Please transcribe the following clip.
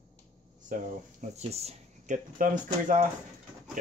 So let's just get the thumb screws off.